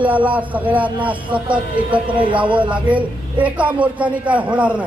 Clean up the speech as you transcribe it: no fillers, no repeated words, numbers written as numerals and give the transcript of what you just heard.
आपल्याला सगळ्यांना सतत एकत्र यावं लागेल. एका मोर्चाने काय होणार नाही.